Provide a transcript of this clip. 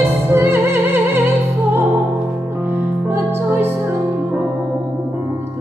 释放，不再上路。